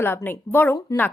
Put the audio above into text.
লাভ নেই, বরং না।